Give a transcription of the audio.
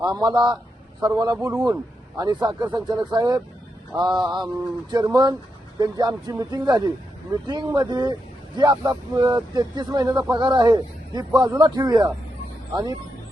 आम्हाला सर्वांना बोलवून आणि साखर संचालक साहेब, चेअरमन, त्यांची आमची मिटिंग झाली. मिटिंगमध्ये जे आपला 33 महिन्याचा पगार आहे ती बाजूला ठेवूया आणि.